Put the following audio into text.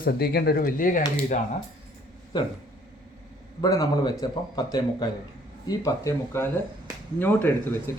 ശ്രദ്ധിക്കേണ്ട ഒരു വലിയ കാര്യം ഇതാണ്. ഇതുണ്ട്, ഇവിടെ നമ്മൾ വെച്ചപ്പം 10.75 കിട്ടി. ഈ 10.75 ഇങ്ങോട്ട് എടുത്ത് വെച്ചിട്ട്.